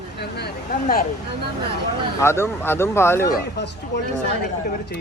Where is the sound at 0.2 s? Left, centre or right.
Left.